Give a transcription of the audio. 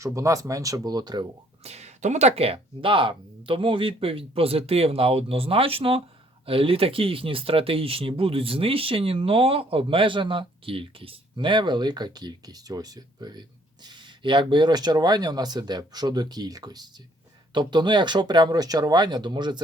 Щоб у нас менше було тривог. Тому таке, да, тому відповідь позитивна однозначно. Літаки їхні стратегічні будуть знищені, но обмежена кількість, невелика кількість, ось відповідно. І якби і розчарування у нас іде щодо кількості. Тобто, ну, якщо прям розчарування, то може це.